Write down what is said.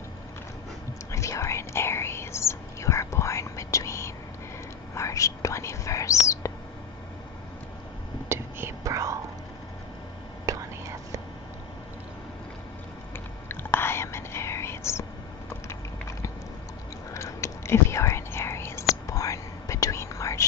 If you're an Aries, you are born between March 21st to April 20th. I am an Aries. If you're an Aries born between March